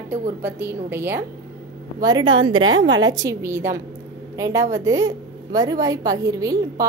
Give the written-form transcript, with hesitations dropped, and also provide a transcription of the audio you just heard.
உற்பத்தியினுடைய வருடாந்திர வளர்ச்சி வீதம். ரெண்டாவது, வருவாய் பகிர்வில்.